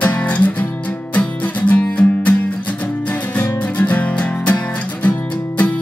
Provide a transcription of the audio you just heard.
(no speech)